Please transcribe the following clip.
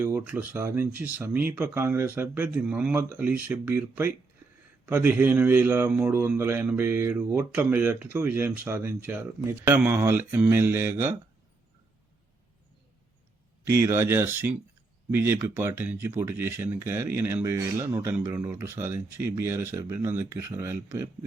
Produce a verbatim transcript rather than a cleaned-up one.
ఓట్లు సాధించి సమీప కాంగ్రెస్ అభ్యర్థి మహమ్మద్ అలీ షబ్బీర్పై పదిహేను వేల మూడు వందల ఎనభై ఏడు ఓట్ల మెజార్టీతో విజయం సాధించారు. మహల్ ఎమ్మెల్యేగా T Raja Singh BJP party నుంచి పోటీ చేసి ఎన్నికయ్యారు. ఈయన ఎనభై వేల నూట ఎనభై రెండు ఓట్లు సాధించి బీఆర్ఎస్ అభ్యర్థి నందకిషోర్ రాయల్పై.